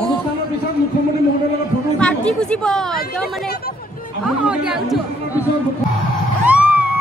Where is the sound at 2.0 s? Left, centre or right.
Centre.